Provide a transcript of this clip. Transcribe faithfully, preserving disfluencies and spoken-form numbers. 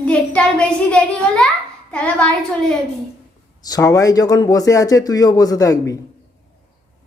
দেড়টার বেশি দেরি হলে তাহলে বাড়ি চলে যাবি। সবাই যখন বসে আছে তুইও বসে থাকবি।